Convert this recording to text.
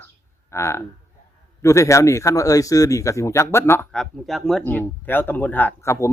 อยู่แถวๆนี้คันว่าเอ่ยชื่อนี่ก็สิฮู้จักเบิดเนาะ ครับรู้จักเมดอยู่แถวตำบลธาตุ ครับผม